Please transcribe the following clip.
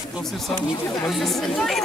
То всі сам.